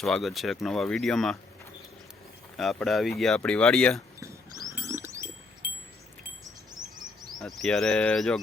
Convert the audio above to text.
સ્વાગત છે એક નવા વિડીયોમાં. આપણે આવી ગયા આપણી વાડીએ. અત્યારે જો.